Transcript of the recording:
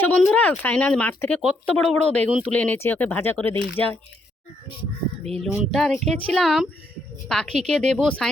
তো বন্ধুরা, সাইনাজ মাঠ থেকে কত বড় বড় বেগুন তুলে এনেছে, ওকে ভাজা করে দেই যায়। বেলুনটা রেখেছিলাম পাখিকে দেবো।